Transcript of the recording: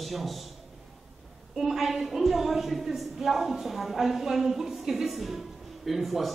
Conscience. Um ein ungeheucheltes Glauben zu haben, um ein gutes Gewissen. Une fois.